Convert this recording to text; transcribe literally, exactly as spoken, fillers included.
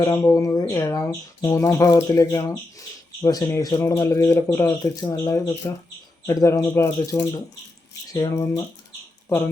വരാൻ പോകുന്നത് ഏഴാം മൂന്നാം ഭാവത്തിലേക്കാണ്. അപ്പോൾ ശനീശ്വരനോട് നല്ല രീതിയിലൊക്കെ പ്രാർത്ഥിച്ച് നല്ല ഇതൊക്കെ എടുത്തരണമെന്ന് പ്രാർത്ഥിച്ചുകൊണ്ട് ചെയ്യണമെന്ന് പറഞ്ഞു.